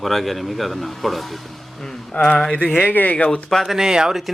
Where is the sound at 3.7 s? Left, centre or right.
Centre.